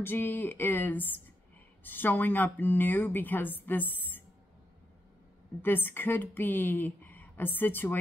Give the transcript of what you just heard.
Is showing up new because this could be a situation.